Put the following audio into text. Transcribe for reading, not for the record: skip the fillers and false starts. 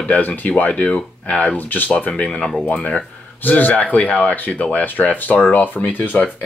Dez and TY do, and I just love him being the number 1 there. This is exactly how actually the last draft started off for me too. So I